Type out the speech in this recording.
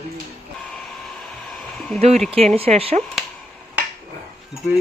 ഇത് ഉരുക്കിയതിന് ശേഷം.